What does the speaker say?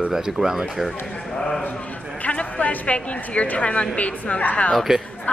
To ground the character. Kind of flashbacking to your time on Bates Motel. Okay.